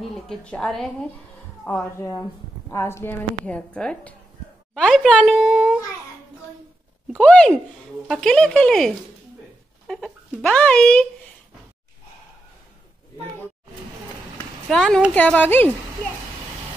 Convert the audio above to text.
लेके जा रहे हैं। और आज लिया मैंने hair cut. Bye Pranu. Going अकेले अकेले। बाय प्रानू। कैब आ गई?